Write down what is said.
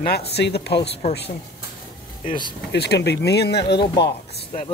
Not see the post person. It's going to be me in that little box. That